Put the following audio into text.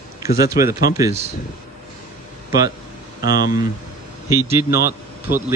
Because that's where the pump is. But he did not put